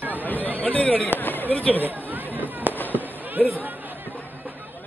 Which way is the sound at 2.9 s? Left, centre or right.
Right.